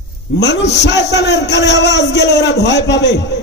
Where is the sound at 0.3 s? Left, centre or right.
Left.